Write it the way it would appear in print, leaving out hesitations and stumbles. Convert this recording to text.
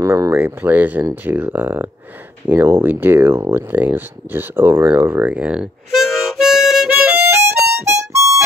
Memory plays into, you know, what we do with things just over and over again.